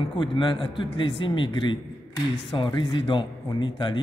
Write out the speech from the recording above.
Un coup de main à toutes les immigrés qui sont résidents en Italie.